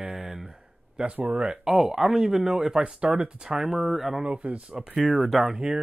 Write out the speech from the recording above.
And that's where we're at. Oh, I don't even know if I started the timer. I don't know if it's up here or down here.